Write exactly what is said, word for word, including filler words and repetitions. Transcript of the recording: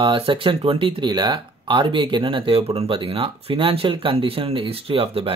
Section twenty த்ரீல ஆர்பிஐக்கு என்னென்ன தேவைப்படும்னு பார்த்தீங்கன்னா, financial condition and history of the bank.